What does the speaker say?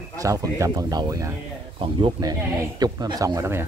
6% phần đầu nha. Còn vuốt nè, chút nó xong rồi đó nha.